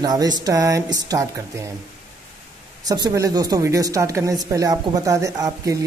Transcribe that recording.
बिना waste time start करते हैं। सबसे पहले दोस्तों, वीडियो स्टार्ट करने से पहले आपको बता दें, आपके लिए।